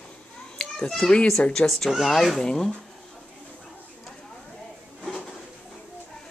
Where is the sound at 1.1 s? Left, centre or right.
Centre.